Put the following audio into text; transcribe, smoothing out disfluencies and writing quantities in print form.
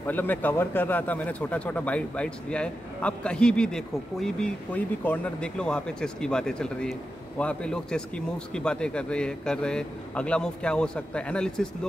मतलब मैं कवर कर रहा था, मैंने छोटा छोटा बाइट्स दिया है। आप कहीं भी देखो, कोई भी कॉर्नर देख लो, वहाँ पे चेस की बातें चल रही है, वहाँ पे लोग चेस की मूव्स की बातें कर रहे हैं, अगला मूव क्या हो सकता है, एनालिसिस।